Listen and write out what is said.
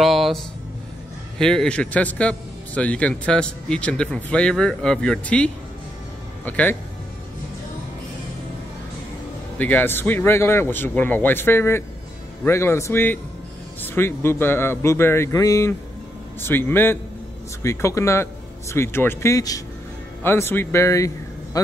Straws. Here is your test cup, so you can test each and different flavor of your tea. Okay. They got sweet regular, which is one of my wife's favorite. Regular and sweet, sweet blueberry green, sweet mint, sweet coconut, sweet George peach, unsweet berry,